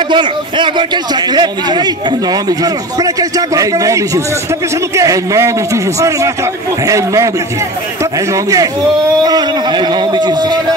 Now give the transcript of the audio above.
Agora, é agora que ele sai. Em nome de Jesus. Em nome de Jesus. Peraí que ele sai agora. Em nome de Jesus. Tá pensando o quê? Em nome de Jesus. Em nome de Jesus. Em nome de Jesus. Em nome de Jesus.